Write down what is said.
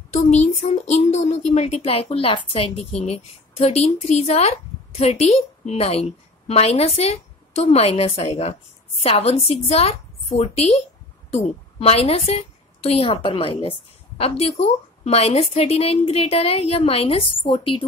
तो मीन्स हम इन दोनों की मल्टीप्लाई को लेफ्ट साइड लिखेंगे। 13 3 are 39, minus है तो माइनस आएगा। 7 6 are 42, minus है तो यहाँ पर माइनस। अब देखो -39 ग्रेटर है या -42।